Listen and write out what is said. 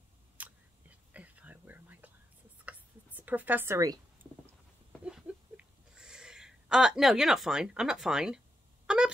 If I wear my glasses, because it's professory. No, you're not fine. I'm not fine. I'm